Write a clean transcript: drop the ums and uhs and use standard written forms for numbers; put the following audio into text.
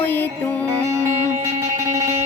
તું.